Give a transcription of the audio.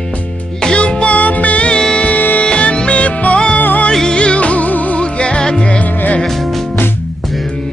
You for me and me for you, yeah, yeah.